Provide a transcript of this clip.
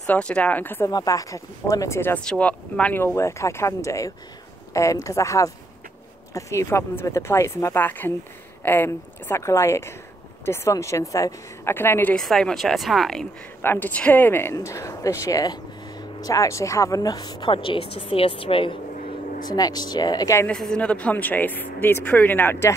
Sorted out, and because of my back I'm limited as to what manual work I can do, because I have a few problems with the plates in my back and sacroiliac dysfunction, so I can only do so much at a time. But I'm determined this year to actually have enough produce to see us through to next year. Again, this is another plum tree. Needs pruning out.